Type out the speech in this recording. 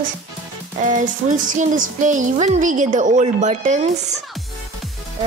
And full screen display, even we get the old buttons.